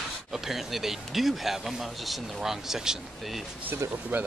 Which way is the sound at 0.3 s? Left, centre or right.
Centre.